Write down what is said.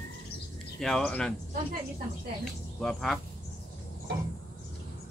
ແຈ່ວອັນນັ້ນ ຕອນແຊບຢູ່ຕຳບັກແຕງ ຂົ້ວຜັກ.